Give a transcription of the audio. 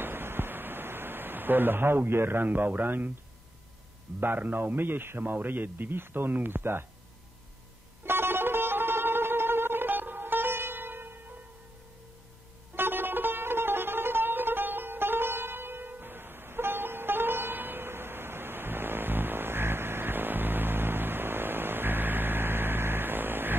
گل‌های رنگارنگ، برنامه شماره 219.